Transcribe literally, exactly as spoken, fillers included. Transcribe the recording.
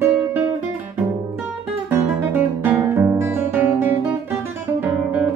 (no speech)